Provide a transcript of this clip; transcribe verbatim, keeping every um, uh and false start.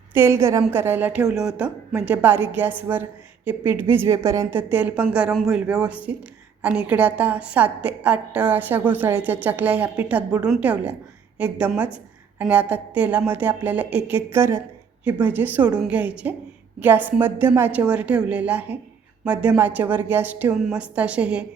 तेल गरम करायला ठेवलं होतं, म्हणजे बारीक गॅसवर हे पीठ भिजवेपर्यंत तेल पण गरम होईल व्यवस्थित. आणि इकडे आता सात ते आठ अशा घोसाळ्याच्या चकल्या ह्या पिठात बुडून ठेवल्या एकदमच. आणि आता तेलामध्ये आपल्याला एक एक करत हे भजे सोडून घ्यायचे. गॅस मध्यम आचेवर ठेवलेला आहे. मध्यम आचेवर गॅस ठेवून मस्त असे हे.